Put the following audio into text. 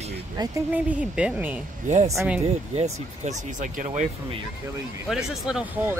I think maybe he bit me. Yes, he did. Yes, because he's like, get away from me, you're killing me. What is this little hole?